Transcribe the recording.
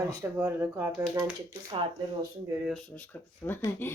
İşte bu arada kuaförden çıktı. Saatler olsun, görüyorsunuz kapısını.